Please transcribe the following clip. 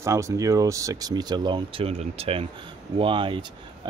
€1,000, 6 meter long, 210 wide.